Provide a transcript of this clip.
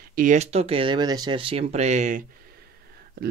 Y esto que debe de ser siempre.